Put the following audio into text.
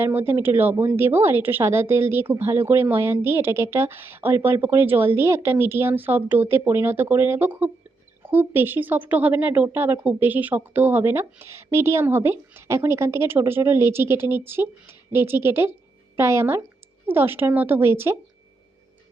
মধ্যে আমি একটু লবণ দেবো আর একটু সাদা তেল দিয়ে খুব ভালো করে ময়ান দিয়ে এটাকে একটা অল্প অল্প করে জল দিয়ে একটা মিডিয়াম সফট ডোতে পরিণত করে নেব। খুব খুব বেশি সফটও হবে না ডোটা, আবার খুব বেশি শক্তও হবে না, মিডিয়াম হবে। এখন এখান থেকে ছোটো ছোটো লেচি কেটে নিচ্ছি। লেচি কেটে প্রায় আমার 10টার মতো হয়েছে।